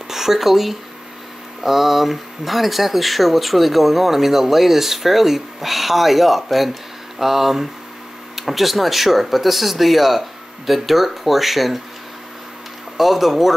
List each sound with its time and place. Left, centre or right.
0.1 s speech: centre
12.9 s speech: centre